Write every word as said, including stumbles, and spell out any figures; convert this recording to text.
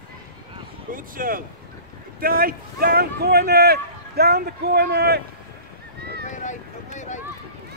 Goed zo. Tijd, down corner, down the corner. Oké, Rijn, oké, Rijn.